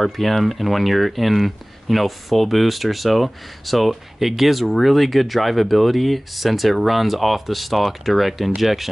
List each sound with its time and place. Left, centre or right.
0.0 s speech: centre